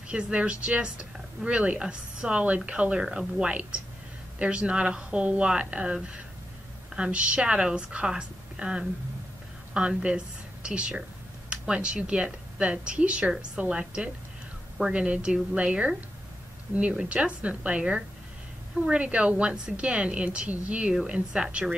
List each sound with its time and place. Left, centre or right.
0.1 s speech: centre
7.0 s a woman's voice: centre